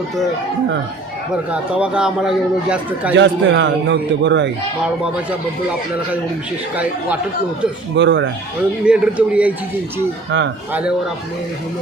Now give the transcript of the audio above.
होतं. बरं का, तेव्हा का आम्हाला एवढं जास्त काय जास्त नव्हतं, बरोबर आहे. बाळूमामाच्या बद्दल आपल्याला काही एवढं विशेष काय वाटत नव्हतं. बरोबर आहे. म्हणून मेंढर तेवढी यायची त्यांची. आल्यावर आपले हे.